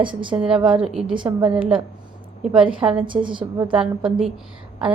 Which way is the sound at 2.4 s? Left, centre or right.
Centre.